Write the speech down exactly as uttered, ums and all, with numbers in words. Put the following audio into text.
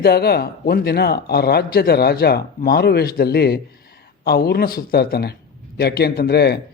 ಇದ್ದಾಗ ಒಂದಿನ ಆ ರಾಜ್ಯದ ರಾಜ ಮಾರುವೇಷದಲ್ಲಿ ಆ ಊರನ್ನ ಸುತ್ತಾ ಇರ್ತಾನೆ. ಯಾಕೆ ಅಂತಂದರೆ.